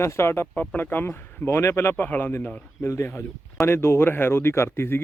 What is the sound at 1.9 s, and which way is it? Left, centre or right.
Speech, left.